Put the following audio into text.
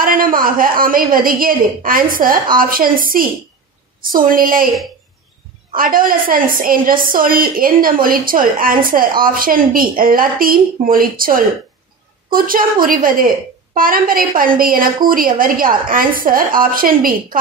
காரணமாக அமைவது எது? Answer option C சூழ்நிலை. அடோலசன்ஸ் என்ற சொல் எந்த மொழிச்சொல்? Answer option B Latin மொழிச்சொல். குற்றம் புரிவது பரம்பரை பண்பு என கூறியவர் யார்? Answer option B.